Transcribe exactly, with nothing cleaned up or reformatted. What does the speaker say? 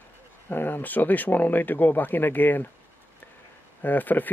Um, so this one will need to go back in again uh, for a few.